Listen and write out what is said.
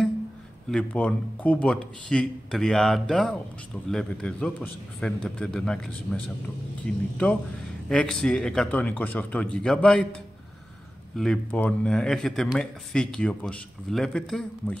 Λοιπόν, Cubot H30, όπως το βλέπετε εδώ, όπως φαίνεται από την αντανάκλαση μέσα από το κινητό, 628 GB. Λοιπόν, έρχεται με θήκη όπως βλέπετε, μου έχει.